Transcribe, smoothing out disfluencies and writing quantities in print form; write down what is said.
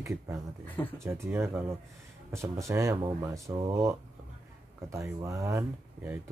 Sedikit banget ya. Jadinya kalau pesan-pesannya yang mau masuk ke Taiwan yaitu.